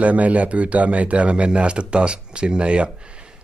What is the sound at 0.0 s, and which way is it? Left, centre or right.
Speech, right.